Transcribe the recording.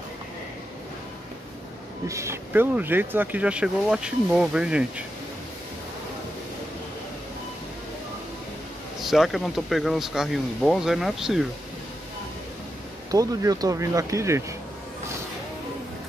Ixi, pelo jeito aqui já chegou lote novo, hein, gente? Será que eu não tô pegando os carrinhos bons? Aí não é possível. Todo dia eu tô vindo aqui, gente.